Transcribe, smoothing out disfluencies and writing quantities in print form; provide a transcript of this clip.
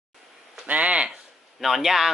แม่ นอนยัง